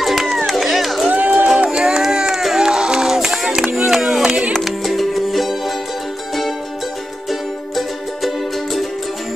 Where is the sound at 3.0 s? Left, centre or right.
Centre.